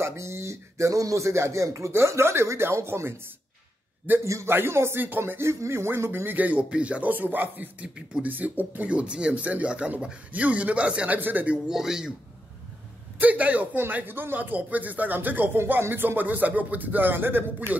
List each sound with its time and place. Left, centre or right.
0.0 s speech: right
4.2 s a man's voice: right
4.5 s speech: right
5.0 s speech: right
5.4 s speech: right
6.3 s speech: right
11.1 s speech: right
11.4 s speech: centre
11.7 s speech: centre
13.2 s speech: right